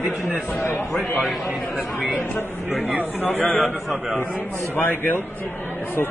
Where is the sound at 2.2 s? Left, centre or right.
Left.